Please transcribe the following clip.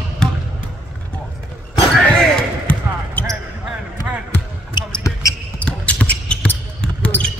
All right, you handle, you handle, you handle. I'm coming to get you.